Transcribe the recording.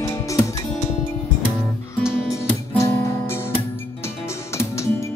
(no speech)